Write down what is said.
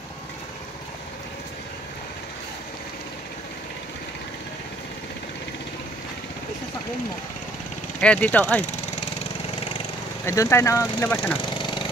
Ay, sasakyan mo. Eh, dito, ay. Ay, doon tayo naglabas, ano?